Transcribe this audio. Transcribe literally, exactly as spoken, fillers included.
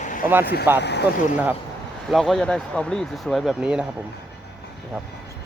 ประมาณ สิบ บาทต้นทุนนะครับ เราก็จะได้สตรอเบอรี่สวยๆแบบนี้นะครับผม นี่ครับ